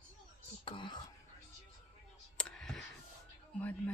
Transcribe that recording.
В руках.